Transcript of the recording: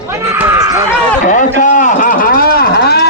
కేక, ఆహా, ఆహా.